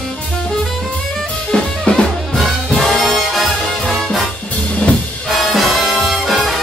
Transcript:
(no speech)